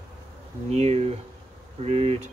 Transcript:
New brood.